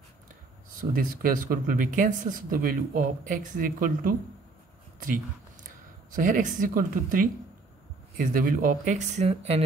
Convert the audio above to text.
So this square square will be cancelled, so the value of x is equal to 3. So here x is equal to 3 is the value of x, and